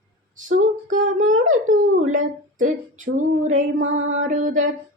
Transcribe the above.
சூக்கமொடு தூலத்துச் சூறை மாருதத்.